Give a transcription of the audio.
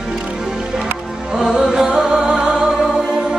All alone.